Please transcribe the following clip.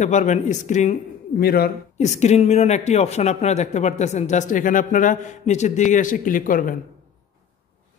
পারবেন screen mirror একটি option আপনারা দেখতে পারতেছেন। জাস্ট এখানে আপনারা নিচের দিকে এসে ক্লিক করবেন।